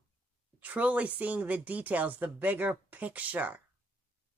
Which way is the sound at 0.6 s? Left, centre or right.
Centre.